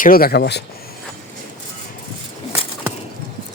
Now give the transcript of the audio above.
ছেড়েও দেখাবো।